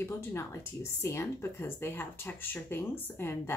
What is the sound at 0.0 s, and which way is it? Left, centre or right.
Speech, left.